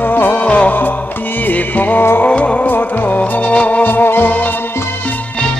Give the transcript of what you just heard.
พี่ขอโทษ